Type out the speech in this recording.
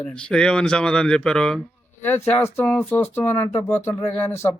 ఏమని సమాధానం చెప్పారు? ఏ చేస్తాం చూస్తాం అని అంటే పోతుండ్రు కానీ.